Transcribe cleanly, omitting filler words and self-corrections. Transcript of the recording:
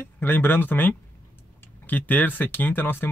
Lembrando também que terça e quinta nós temos